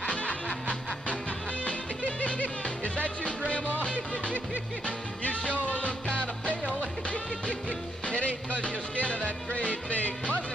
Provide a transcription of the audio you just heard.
Is that you, Grandma? You sure look kind of pale. It ain't 'cause you're scared of that great big fuzzy.